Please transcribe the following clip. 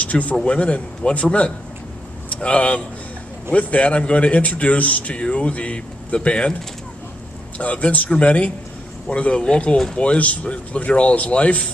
Two for women and one for men. With that, I'm going to introduce to you the band. Vince Skrmeti, one of the local boys, lived here all his life.